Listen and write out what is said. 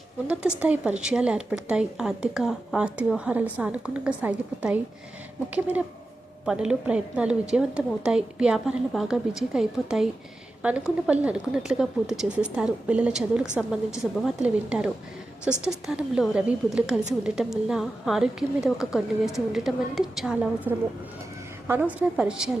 ఉన్నత స్థాయి పరిచయాలు ఏర్పడతాయి. ఆర్థిక ఆస్తి వ్యవహారాలు సానుకూలంగా సాగిపోతాయి. ముఖ్యమైన పనులు, ప్రయత్నాలు విజయవంతమవుతాయి. వ్యాపారాలు బాగా బిజీగా అయిపోతాయి. అనుకున్న పనులు అనుకున్నట్లుగా పూర్తి చేసేస్తారు. పిల్లల చదువులకు సంబంధించి శుభవార్తలు వింటారు. షష్ఠ స్థానంలో రవి బుధులు కలిసి ఉండటం వలన ఆరోగ్యం మీద ఒక కన్ను వేసి ఉండటం అనేది చాలా అవసరము. అనవసర పరిచయాలు.